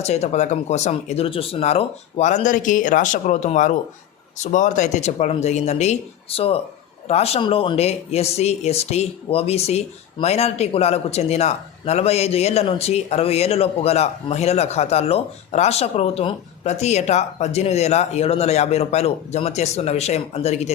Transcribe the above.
చేయూత పథకం కోసం ఎదురు చూస్తున్నారో వారందరికీ రాష్ట్ర ప్రభుత్వం వారు శుభవార్త అయితే చెప్పడం జరిగిందండి. సో రాష్ట్రంలో ఉండే SC, ST, OBC, minority కులాలకు చెందిన 45 ఏళ్ల నుంచి 60 ఏళ్లలోపు గల మహిళల ఖాతాల్లో రాష్ట్ర ప్రభుత్వం ప్రతి ఏటా 18,750 రూపాయలు జమ చేస్తున్న విషయం అందరికీ.